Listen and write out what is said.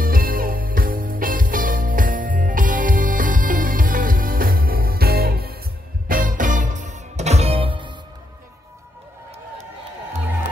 (no speech)